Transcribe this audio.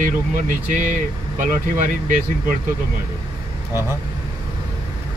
રૂમમાં નીચે પલોઠી વાળીને બેસીને ભણતો હતો મારો. હા હા.